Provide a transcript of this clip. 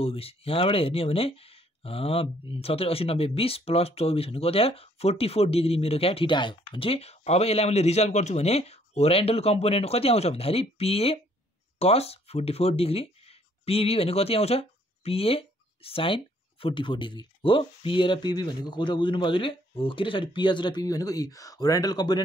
24। यहाँबाट हेर्ने हो भने 70 80 90 20 प्लस 24 भनेको कति आयो? 44 डिग्री मेरो क्या ठिटा आयो। भनेपछि अब यसलाई मैले रिजल्भ गर्छु भने होराइजेन्टल कम्पोनेन्ट कति आउँछ भन्दाखेरि PA cos 44 degree, PB भनेको कति आउँछ? PA sine 44 degree हो। पिए र पिबी भनेको कुरा बुझ्नुभयो हजुरले? हो, के अरे सरी, पिएच र पिबी भनेको होराइजेन्टल कम्पोनेन्ट।